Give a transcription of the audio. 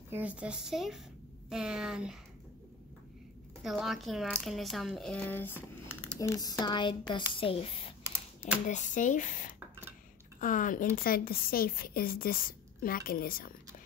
Here's the safe, and the locking mechanism is inside the safe. And the safe, inside the safe is this mechanism.